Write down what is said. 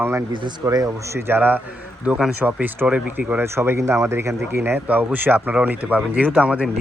Online business করে, অবশ্যই যারা দোকান শপে স্টোরে বিক্রি করে সবাই কিন্তু আমাদের এখান থেকেই নেয়। তো অবশ্যই আপনারাও নিতে পারবেন, যেহেতু আমাদের।